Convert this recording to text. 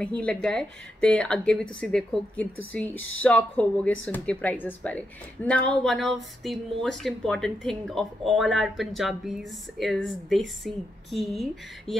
نہیں لگا ہے۔ تے اگے وی تسیں دیکھو کہ تسیں شاک ہووو گے سن کے پرائسز بارے۔ Now, one of the most important thing of all our Punjabis is desi ghee.